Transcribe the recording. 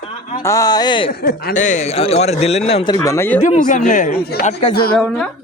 এ এ ওরে দিলেন না অন্তরিক বানাইয়ে। দিমু কেমনে? আটকাইছে দাও না।